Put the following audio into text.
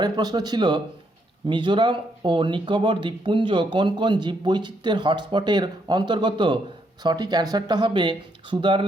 পরের প্রশ্ন ছিল, মিজোরাম ও নিকোবর দ্বীপপুঞ্জ কোন কোন জীববৈচিত্র্যের হটস্পটের অন্তর্গত? সঠিক অ্যান্সারটা হবে।